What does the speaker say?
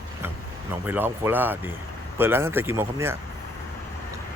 ครับหนองไผ่ล้อมโคราชนี่ เปิดร้านตั้งแต่กี่โมงครับเนี่ย?